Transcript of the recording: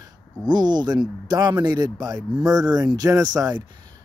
Ruled and dominated by murder and genocide.